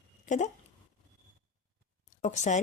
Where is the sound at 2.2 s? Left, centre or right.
Left.